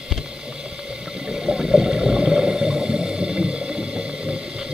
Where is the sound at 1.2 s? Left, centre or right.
Centre.